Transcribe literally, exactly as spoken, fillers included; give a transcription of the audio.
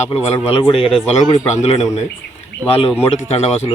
చేపలు వలలు వలలు కూడా వలలు కూడా ఇప్పుడు అందులోనే ఉన్నాయి. వాళ్ళు మోటతి తండవాసులు.